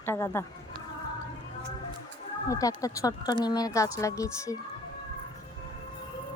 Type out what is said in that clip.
গাঁদা। এটা একটা ছোট্ট নিমের গাছ লাগিয়েছি।